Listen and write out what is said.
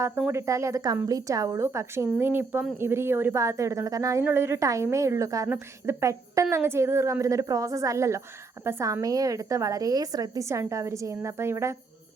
ഭാഗത്തും കൂടി ഇട്ടാലേ അത് കംപ്ലീറ്റ് ആവുള്ളൂ. പക്ഷേ ഇന്നിനിപ്പം ഇവർ ഈ ഒരു ഭാഗത്ത് എടുത്തുള്ളൂ, കാരണം അതിനുള്ളൊരു ടൈമേ ഉള്ളൂ. കാരണം ഇത് പെട്ടെന്ന് അങ്ങ് ചെയ്ത് തീർക്കാൻ പറ്റുന്നൊരു പ്രോസസ്സ് അല്ലല്ലോ. അപ്പോൾ സമയം എടുത്ത് വളരെ ശ്രദ്ധിച്ചാണ് കേട്ടോ അവർ ചെയ്യുന്നത്. അപ്പോൾ ഇവിടെ.